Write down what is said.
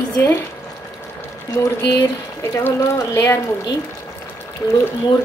যে মুরগির, এটা হলো লেয়ার মুরগি।